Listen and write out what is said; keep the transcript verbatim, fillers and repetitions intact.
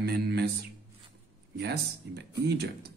من مصر؟ Yes، يبقى Egypt.